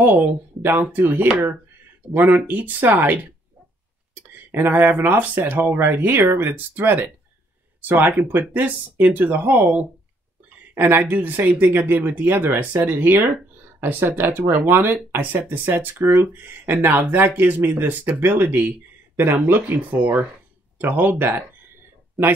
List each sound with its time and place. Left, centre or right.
0.0 s speech: right
4.5 s speech: right